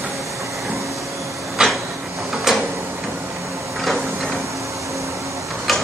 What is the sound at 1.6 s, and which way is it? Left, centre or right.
Train, centre.